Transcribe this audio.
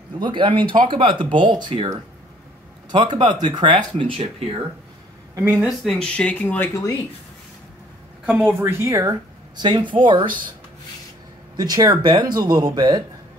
Look, I mean, talk about the bolts here. Talk about the craftsmanship here. I mean, this thing's shaking like a leaf. Come over here, same force. The chair bends a little bit.